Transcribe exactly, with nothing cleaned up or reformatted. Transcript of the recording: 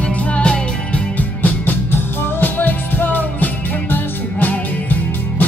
Overexposed, commercialized.